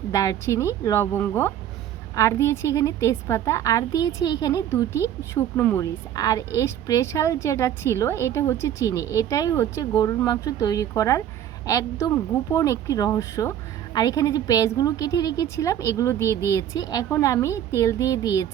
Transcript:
দারচিনি, লবঙ্গ, আর দিয়েছি এখানে তেজপাতা, আর দিয়েছি এখানে দুটি শুকনো মরিচ। আর স্পেশাল যেটা ছিল এটা হচ্ছে চিনি। এটাই হচ্ছে গরুর মাংস তৈরি করার একদম গোপন একটি রহস্য। আর এখানে যে পেঁয়াজগুলো কেটে রেখেছিলাম এগুলো দিয়ে দিয়েছি। এখন আমি তেল দিয়ে দিয়েছি।